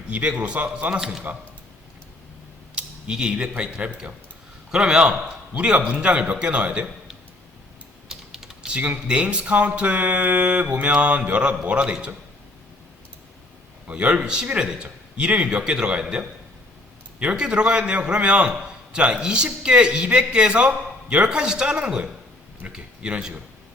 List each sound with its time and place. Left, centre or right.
0.1 s a man's voice: right
1.3 s speech: right
2.7 s a man's voice: centre
8.1 s typing: centre
8.7 s a man's voice: right
13.8 s a man's voice: right
17.3 s a man's voice: centre
21.2 s a man's voice: centre